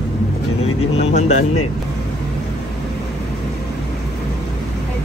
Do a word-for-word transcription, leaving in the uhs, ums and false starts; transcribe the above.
එන විදිහ නම් මන් දන්නේ.